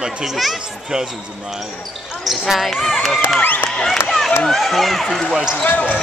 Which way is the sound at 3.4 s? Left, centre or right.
Left.